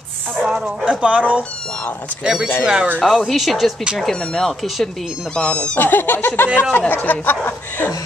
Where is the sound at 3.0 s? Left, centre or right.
Centre.